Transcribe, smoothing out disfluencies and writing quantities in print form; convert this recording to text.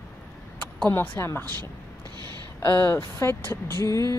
Commencez à marcher. Faites du